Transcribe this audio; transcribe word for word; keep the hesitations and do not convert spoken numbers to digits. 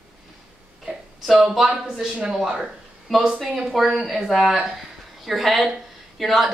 Okay, so body position in the water. Most thing important is that your head, you're not